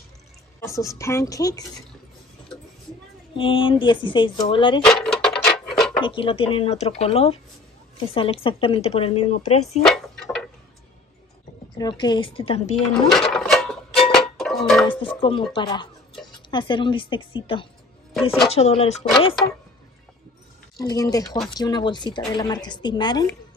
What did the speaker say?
A sus pancakes en 16 dólares. Y aquí lo tienen en otro color que sale exactamente por el mismo precio. Creo que este también, ¿no? Oh, este es como para hacer un bistecito. 18 dólares por esa. Alguien dejó aquí una bolsita de la marca Steve Madden.